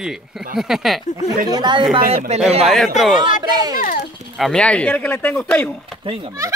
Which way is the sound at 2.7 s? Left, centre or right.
Centre.